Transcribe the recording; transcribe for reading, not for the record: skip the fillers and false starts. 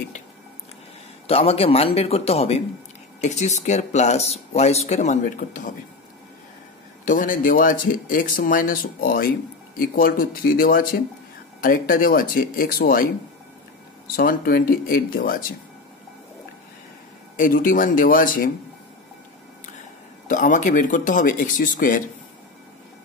তো আমাকে মান বের করতে হবে, x square plus Y square মান বের করতে হবে। তো ওখানে দেওয়া আছে x minus y equal to 3 দেওয়া আছে, আরেকটা দেওয়া আছে এক্স ওয়াই সমান 28 দেওয়া আছে। এই দুটি মান দেওয়া আছে। তো আমাকে বের করতে হবে এক্স স্কোয়ার।